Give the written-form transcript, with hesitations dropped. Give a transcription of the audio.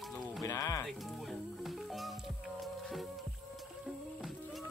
លូពីណា?